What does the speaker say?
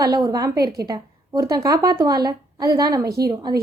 ஒரு வேம்பயர் கிட்ட ஒருத்தன் காப்பாற்றுவான்ல, அதுதான் நம்ம ஹீரோ. அந்த